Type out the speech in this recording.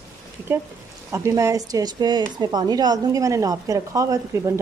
ठीक है। अभी मैं इस स्टेज पे इसमें पानी डाल दूँगी। मैंने नाप के रखा हुआ है तकरीबन।